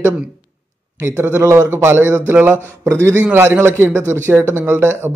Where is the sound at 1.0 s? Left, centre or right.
Right.